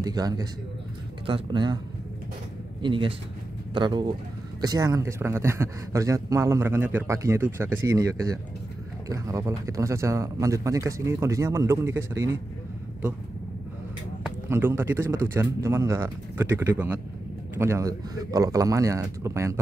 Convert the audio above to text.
Tigaan guys. Kita sebenarnya ini guys terlalu kesiangan guys berangkatnya. Harusnya malam berangkatnya biar paginya itu bisa ke sini ya guys ya. Oke lah, nggak apa-apa lah, kita langsung aja lanjut mancing guys. Ini kondisinya mendung nih guys hari ini. Tuh mendung, tadi itu sempat hujan, cuman nggak gede-gede banget. Cuman ya kalau kelamaan ya lumayan.